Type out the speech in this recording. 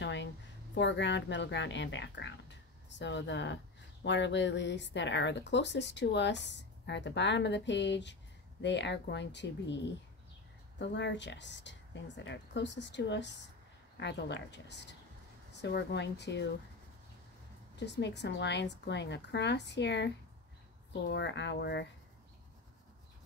Showing foreground, middle ground, and background. So the water lilies that are the closest to us are at the bottom of the page. They are going to be the largest. Things that are the closest to us are the largest. So we're going to just make some lines going across here for our